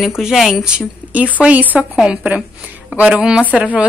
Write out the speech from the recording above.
Gente, e foi isso a compra. Agora eu vou mostrar pra